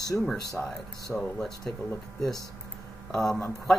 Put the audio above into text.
Consumer side. So let's take a look at this. I'm quite